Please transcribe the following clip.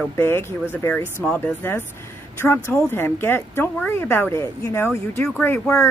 Big. He was a very small business. Trump told him, don't worry about it. You know, you do great work.